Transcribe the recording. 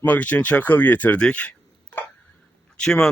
Için çakıl getirdik. Çimen.